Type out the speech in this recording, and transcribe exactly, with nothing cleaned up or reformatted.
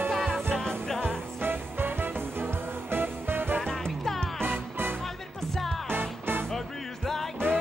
Dejarás atrás para gritar al ver pasar.